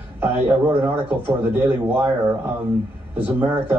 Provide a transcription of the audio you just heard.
I wrote an article for the Daily Wire on Is America